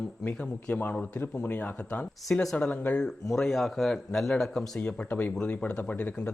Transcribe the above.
மிக முக்கியமான ஒரு திருப்பு முனையாகத்தான் சில சடலங்கள் முறையாக நல்லடக்கம் செய்யப்பட்டவை உறுதிப்படுத்தப்பட்டிருக்கின்றது.